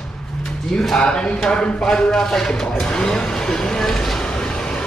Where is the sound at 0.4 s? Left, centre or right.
Centre.